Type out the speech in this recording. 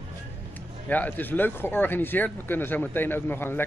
Ja, het is leuk georganiseerd. We kunnen zo meteen ook nog een lekker